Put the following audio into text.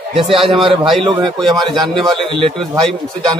जैसे आज हमारे भाई लोग हैं, कोई हमारे जानने वाले रिलेटिव्स भाई से जान।